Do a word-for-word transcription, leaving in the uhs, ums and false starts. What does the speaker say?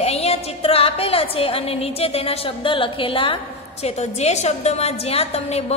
અહીંયા ચિત્ર આપેલા છે અને નીચે તેના શબ્દ લખેલા છે. તો જે શબ્દમાં જ્યાં તમને બ.